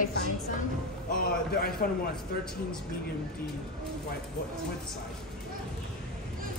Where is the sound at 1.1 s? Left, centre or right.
Left.